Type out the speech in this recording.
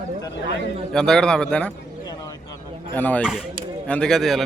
ఎంత కడుతున్నా పెద్దనా? 80కి. ఎంతకైతే ఇవ్వాలి?